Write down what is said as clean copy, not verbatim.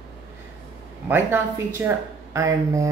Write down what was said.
Might not feature Iron Man.